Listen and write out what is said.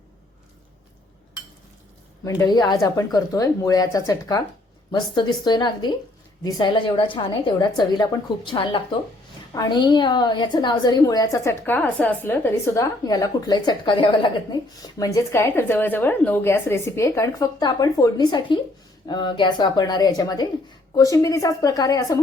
मंडळी, आज आपण करतोय मुळ्याचा चटका. मस्त दिसतोय ना अगदी? दिसायला जेवढा छान आहे तेवढा चवीला पण खूप छान लागतो. आणि याचं नाव जरी मुळ्याचा चटका असं असलं तरी सुद्धा याला कुठलाही चटका द्यावा लागत नाही. म्हणजेच काय, तर जवळजवळ no gas recipe आहे, कारण फक्त आपण फोडणीसाठी गॅस वापरणार आहे. याच्यामध्ये कोशिंबिरीचाच प्रकार आहे असं.